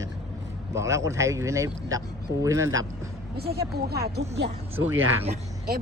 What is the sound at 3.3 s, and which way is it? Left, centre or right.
Speech, right.